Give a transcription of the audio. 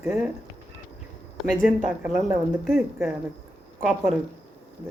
Magenta கலரில் வந்துட்டு அந்த காப்பர் இது.